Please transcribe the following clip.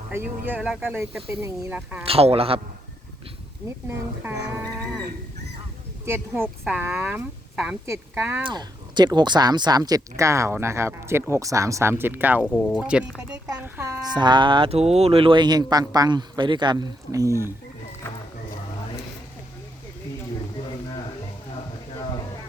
อายุเยอะแล้วก็เลยจะเป็นอย่างนี้ละค่ะ เท่าแล้วครับ นิดนึงค่ะ 763379 763379นะครับ763379โอ้โหเจ็ด โชคดีไปด้วยกันค่ะ สาธุรวยๆเฮงๆปังๆ ไปด้วยกัน นี่ ที่อยู่เบื้องหน้าของข้าพเจ้า